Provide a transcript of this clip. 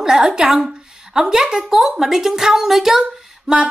Lại ở trần, ông vác cái cuốc mà đi chân không nữa chứ. Mà.